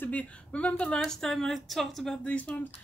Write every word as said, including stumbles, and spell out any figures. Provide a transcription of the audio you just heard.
To be, remember last time I talked about these poems?